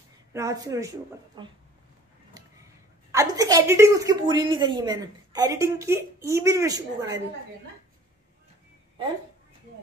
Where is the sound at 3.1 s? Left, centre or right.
Centre.